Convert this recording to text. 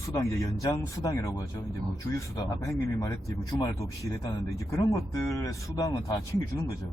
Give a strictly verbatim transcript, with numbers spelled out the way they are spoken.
수당, 이제 연장 수당이라고 하죠. 이제 뭐 주휴 수당. 아까 형님이 말했지 뭐 주말도 없이 일했다는데 이제 그런 것들의 수당은 다 챙겨주는 거죠.